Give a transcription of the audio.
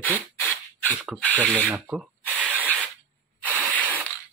इसको कर लेना आपको।